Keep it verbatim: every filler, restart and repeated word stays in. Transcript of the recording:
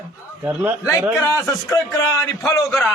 करणं. लाईक करा, सबस्क्राईब करा आणि फॉलो करा.